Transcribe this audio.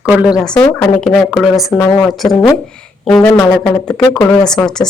கொள்ளு ரசம். அன்றைக்கி நான் கொள்ளு ரசம் தாங்க வச்சுருந்தேன். இந்த மழை காலத்துக்கு கொள்ளு ரசம் வச்சு.